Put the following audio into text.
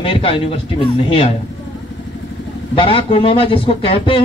America university में नहीं आया। बराक ओबामा जिसको कहते हैं।